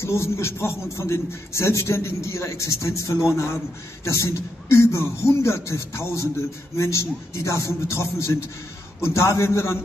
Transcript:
Arbeitslosen gesprochen und von den Selbstständigen, die ihre Existenz verloren haben. Das sind über Hunderte, Tausende Menschen, die davon betroffen sind. Und da werden wir dann